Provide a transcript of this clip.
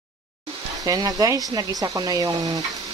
So, yun na guys, nagisa ko na yung